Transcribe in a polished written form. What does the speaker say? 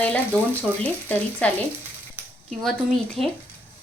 याला दोन सोडले तरी चालेल किंवा तुम्ही इथे.